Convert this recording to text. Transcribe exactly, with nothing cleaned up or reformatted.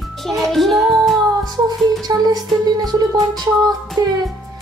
Vicino, vicino. No, Sofì c'ha le stelline sulle guanciotte.